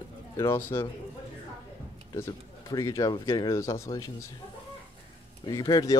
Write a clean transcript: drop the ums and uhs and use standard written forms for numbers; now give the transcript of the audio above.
It also does a pretty good job of getting rid of those oscillations. When you compare it to the